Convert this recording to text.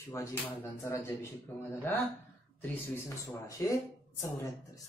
शिवाजी महाराजांचा राज्याभिषेक केव्हा झाला? तर इसवी सन 1674.